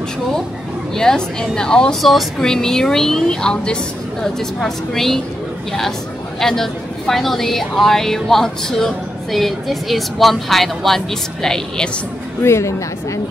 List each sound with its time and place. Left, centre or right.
0.9 s a woman's voice: centre
12.4 s a woman's voice: left